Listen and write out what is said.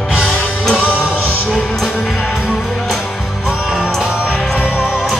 Shoulder.